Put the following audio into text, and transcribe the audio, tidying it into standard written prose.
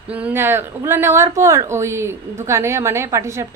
ওগুলো নেওয়ার পর ওই দোকানে মানে পাটিসাপটা।